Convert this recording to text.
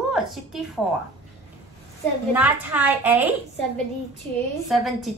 Good, 64. 7, 9 times 8. 72. 72.